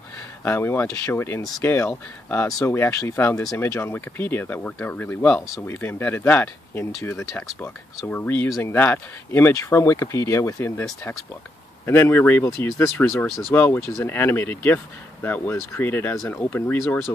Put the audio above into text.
We wanted to show it in scale, so we actually found this image on Wikipedia that worked out really well. So we've embedded that into the textbook. So we're reusing that image from Wikipedia within this textbook. And then we were able to use this resource as well, which is an animated GIF that was created as an open resource.